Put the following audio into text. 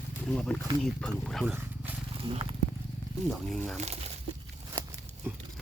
นึกว่ามันคือเห็ดเผิ้งพุ้นน่ะ ดอกนี้งาม